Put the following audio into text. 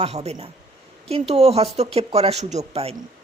হবে না, কিন্তু ও হস্তক্ষেপ করার সুযোগ পায়নি।